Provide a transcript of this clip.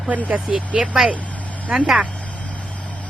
เพิ่นก็สิเก็บไว้นั่นค่ะ